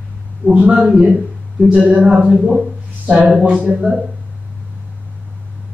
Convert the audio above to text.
उठना नहीं है, फिर चले जाना अपने को चाइल्ड पोज के अंदर।